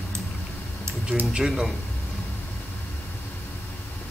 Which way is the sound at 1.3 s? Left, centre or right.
Centre.